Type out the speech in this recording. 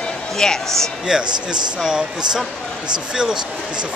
Yes. Yes, it's a